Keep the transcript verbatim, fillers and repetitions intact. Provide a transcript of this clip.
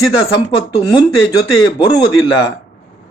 ಸಂಪತ್ತು ಮುಂದೆ ಜೊತೆ ಬರುವುದಿಲ್ಲ.